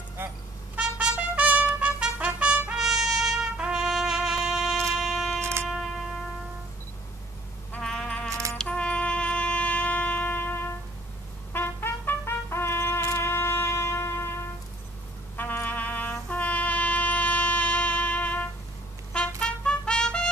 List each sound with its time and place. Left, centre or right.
0.2 s music: right
0.7 s trumpet: centre
2.8 s trumpet: centre
4.9 s music: centre
5.4 s music: right
7.8 s music: centre
8.3 s keys jangling: right
8.6 s wind instrument: centre
11.5 s brass instrument: left
13.0 s a sound: left
13.3 s music: left
15.3 s trumpet: left; by 20.2 s centre